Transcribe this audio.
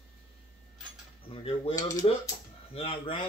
I'm gonna go weld it up, and then I'll grind.